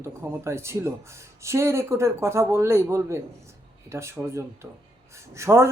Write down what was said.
ক্ষমতায় ছিল, সেই রেকর্ডের কথা বললেই বলবে এটা ষড়যন্ত্র।